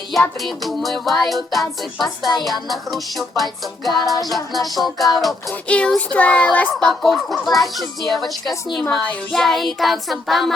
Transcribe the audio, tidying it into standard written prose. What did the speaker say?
Я придумываю танцы, постоянно хрущу пальцем. В гаражах нашел коробку и устроил распаковку. Плачет девочка, снимаю, я ей танцем помогаю.